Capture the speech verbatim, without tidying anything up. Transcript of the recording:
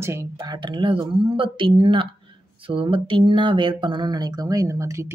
Chain பேட்டர்னில் ரொம்ப தின்னாக, ஸோ ரொம்ப தின்னாக வேர் பண்ணணும்னு நினைக்கிறவங்க இந்த மாதிரி.